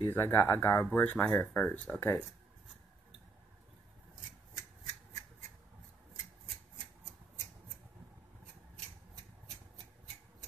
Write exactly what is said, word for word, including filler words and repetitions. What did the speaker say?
I got I gotta brush my hair first, okay?